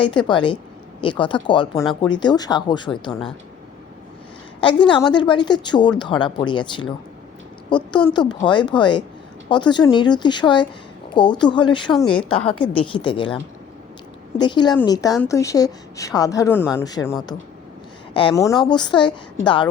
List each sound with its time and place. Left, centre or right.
0.0 s a woman's voice: centre
4.9 s a woman's voice: centre
12.0 s a woman's voice: centre
12.7 s a woman's voice: left
14.3 s a woman's voice: centre